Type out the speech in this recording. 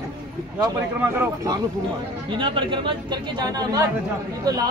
जाओ परिक्रमा करो, बिना परिक्रमा करके जाना मत, नहीं तो।